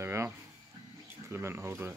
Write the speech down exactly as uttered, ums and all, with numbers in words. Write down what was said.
There we are. Filament holder.